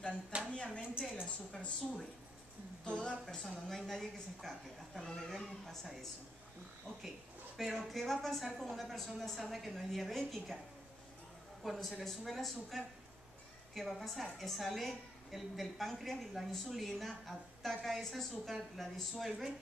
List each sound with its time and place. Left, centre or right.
0.3 s a sound: right
1.5 s speech: centre
3.3 s a woman's voice: centre
7.5 s a woman's voice: centre
11.6 s a woman's voice: centre